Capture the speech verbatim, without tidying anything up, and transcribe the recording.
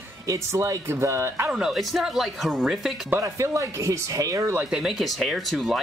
It's like the, I don't know, it's not like horrific, but I feel like his hair, like they make his hair too light.